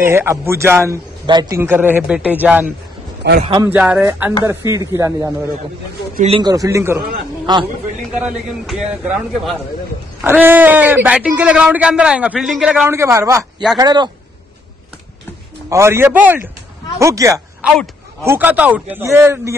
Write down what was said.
है अब्बू जान बैटिंग कर रहे हैं बेटे जान, और हम जा रहे हैं अंदर फीड खिलाने जानवरों को। फील्डिंग करो, फील्डिंग करो। हाँ फील्डिंग करा, लेकिन ग्राउंड के बाहर है। अरे बैटिंग के लिए ग्राउंड के अंदर आएगा, फील्डिंग के लिए ग्राउंड के बाहर। वाह, यहाँ खड़े रहो। और ये बोल्ड, हुक गया, आउट, हुका तो आउट। ये।